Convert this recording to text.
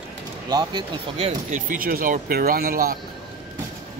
Lock it and forget it. It features our Piranha lock.